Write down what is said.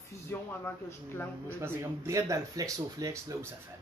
Fusion avant que je plante. Moi, je pense que c'est comme direct dans le flex-au-flex, là où ça fait.